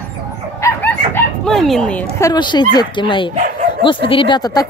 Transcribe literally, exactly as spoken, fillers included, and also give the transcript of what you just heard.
Мамины, хорошие детки мои. Господи, ребята, так.